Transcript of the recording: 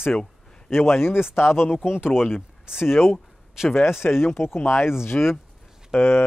Eu ainda estava no controle. Se eu tivesse aí um pouco mais de